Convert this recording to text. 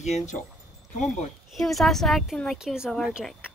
Come on, boy. He was also acting like he was allergic.